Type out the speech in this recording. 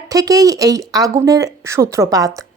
থেকেই এই আগুনের সূত্রপাত।